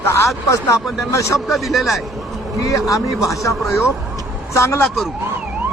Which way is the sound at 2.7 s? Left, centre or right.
Left.